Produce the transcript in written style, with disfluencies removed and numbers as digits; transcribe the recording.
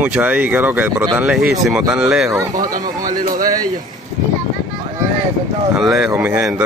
Mucha ahí, creo que, pero tan lejísimo, tan lejos. Estamos con el hilo de ellos. Tan lejos, mi gente.